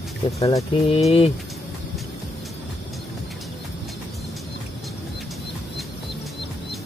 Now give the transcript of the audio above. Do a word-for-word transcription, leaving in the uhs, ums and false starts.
Coba lagi.